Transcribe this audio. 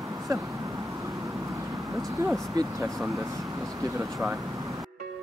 So let's do a speed test on this. Let's give it a try.